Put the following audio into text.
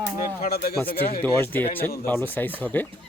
মাছটি কিন্তু ওয়াশ দিয়েছেন, ভালো সাইজ হবে।